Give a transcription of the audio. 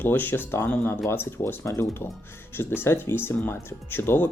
Площа станом на 28 лютого 68 метрів. Чудово.